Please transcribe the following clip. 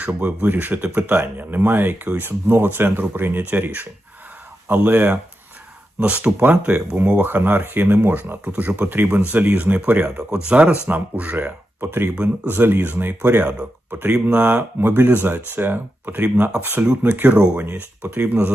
Щоб вирішити питання. Немає якогось одного центру прийняття рішень. Але наступати в умовах анархії не можна. Тут уже потрібен залізний порядок. От зараз нам уже потрібен залізний порядок, потрібна мобілізація, потрібна абсолютна керованість, потрібно.